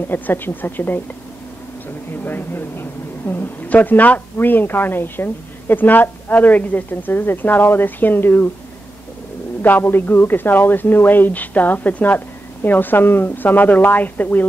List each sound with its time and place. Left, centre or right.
0.1 s speech: left
2.2 s speech: left
9.6 s speech: left